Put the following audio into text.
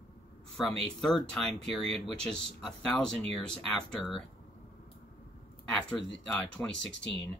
From a third time period, which is 1,000 years after 2016.